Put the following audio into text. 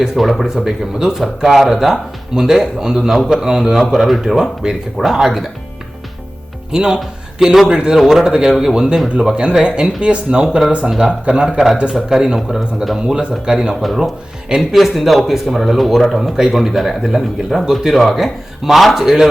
ಒಳಪಡಿಸಬೇಕೆಂಬುದು ಸರ್ಕಾರದ ಮುಂದೆ ಒಂದು ನೌಕರರು ಇಟ್ಟಿರುವ ಬೇಡಿಕೆ ಕೂಡ ಆಗಿದೆ. ಇನ್ನು ಕೆಲವೊಬ್ರು ಹೇಳ್ತಿದ್ದಾರೆ, ಹೋರಾಟದ ಗೆಲುವಿಗೆ ಒಂದೇ ಮೆಟ್ಟಿಲು ಬಾಕಿ. ಅಂದ್ರೆ ಎನ್ಪಿಎಸ್ ನೌಕರರ ಸಂಘ, ಕರ್ನಾಟಕ ರಾಜ್ಯ ಸರ್ಕಾರಿ ನೌಕರರ ಸಂಘದ ಮೂಲ ಸರ್ಕಾರಿ ನೌಕರರು ಎನ್ಪಿಎಸ್ ನಿಂದ ಓಪಿಎಸ್ಗೆ ಮರಳಲು ಹೋರಾಟವನ್ನು ಕೈಗೊಂಡಿದ್ದಾರೆ. ಅದೆಲ್ಲ ನಿಮಗೆಲ್ಲರ ಗೊತ್ತಿರೋ ಹಾಗೆ ಮಾರ್ಚ್ 7.